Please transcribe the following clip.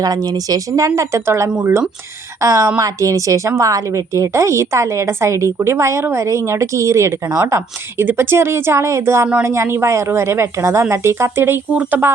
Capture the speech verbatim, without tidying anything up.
കളഞ്ഞതിന് ശേഷം രണ്ടറ്റത്തുള്ള മുള്ളും മാറ്റിയതിന് ശേഷം വാല് വെട്ടിയിട്ട് ഈ തലയുടെ സൈഡിൽ കൂടി വയറ് വരെ ഇങ്ങോട്ട് കീറിയെടുക്കണം കേട്ടോ. ഇതിപ്പോൾ ചെറിയ ചാള ഏത് കാരണമാണ് ഞാൻ ഈ വയറ് വരെ വെട്ടണത്. എന്നിട്ട് ഈ കത്തിയുടെ ഈ കൂർത്ത ഭാഗം.